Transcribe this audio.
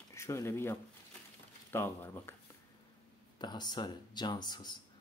Şöyle bir dal var bakın. Daha sarı, cansız.